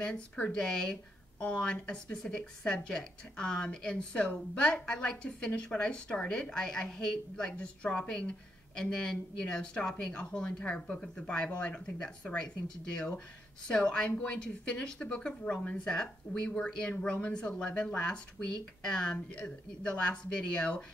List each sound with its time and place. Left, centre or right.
0.0 s a woman's voice: centre